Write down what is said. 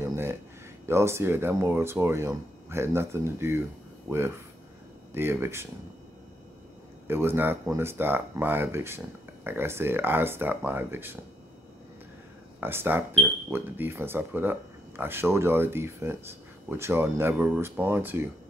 That y'all see that that moratorium had nothing to do with the eviction. It was not going to stop my eviction. Like I said, I stopped my eviction. I stopped it with the defense I put up. I showed y'all the defense, which y'all never respond to.